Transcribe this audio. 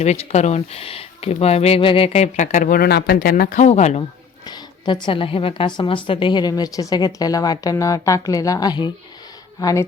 करून किंवा वेगवेगळे काही प्रकार बनवून आपण त्यांना खाऊ घालू. तर चला, हे बघा, असं मस्त ते हिरवी मिरचीचं घेतलेलं वाटण टाकलेलं आहे आणि.